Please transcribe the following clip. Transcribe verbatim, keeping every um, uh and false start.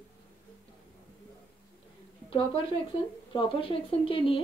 Proper fraction proper fraction के लिए।